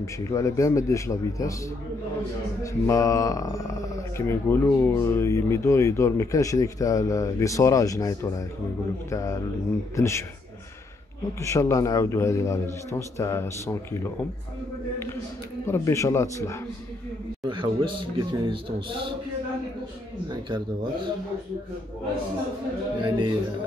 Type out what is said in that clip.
نمشيلو على بها ما ديرش la vitesse. تما كيما نقولوا يدور يدور، ما كانش هذيك تاع l'essorage نعيطوا لها، كيما نقولوا تاع تنشف. Donc ان شاء الله نعاودو هذه la résistance تاع 100 kilo ohms، ربي ان شاء الله تصلح. نحوس لقيت résistance un quart de watt يعني.